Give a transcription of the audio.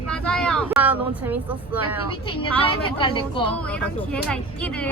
맞아요. 아, 너무 재밌었어요. 그 밑에 있는 하얀 색깔 내 거. 또 이런 기회가 있기를.